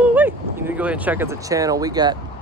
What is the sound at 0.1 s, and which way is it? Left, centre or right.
Speech, centre.